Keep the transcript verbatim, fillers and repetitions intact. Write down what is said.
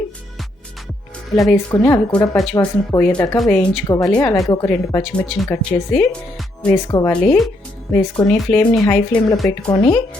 ఇలా వేసుకుని అవి కూడా పచ్చివాసన పోయేదాకా వేయించుకోవాలి. అలాగే ఒక రెండు పచ్చిమిర్చిని కట్ చేసి వేసుకోవాలి. వేసుకొని ఫ్లేమ్ని హై ఫ్లేమ్లో పెట్టుకొని.